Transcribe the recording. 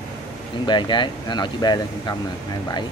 Nhấn B cái nó nổi chữ B lên 00 nè, 27.